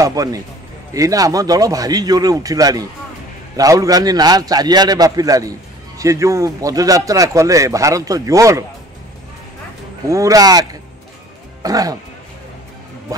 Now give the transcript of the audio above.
ହେବନି। ଏଇନା ଆମ ଦଳ ଭାରି ଜୋରରେ ଉଠିଲାଣି। ରାହୁଲ ଗାନ୍ଧୀ ନାଁ ଚାରିଆଡ଼େ ବ୍ୟାପିଲାଣି। ସେ ଯେଉଁ ପଦଯାତ୍ରା କଲେ ଭାରତ ଯୋଡ଼ ପୁରା।